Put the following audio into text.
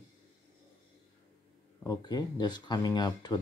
Okay, just coming up to